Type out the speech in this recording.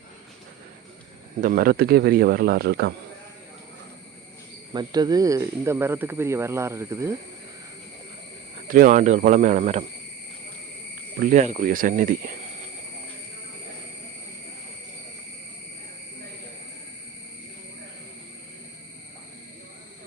இந்த மரத்துக்கே பெரிய வரலாறு இருக்காம். மற்றது இந்த மரத்துக்கு பெரிய வரலாறு இருக்குது. எத்தனையோ ஆண்டுகள் பழமையான மரம். பிள்ளையாருக்குரிய சந்நிதி.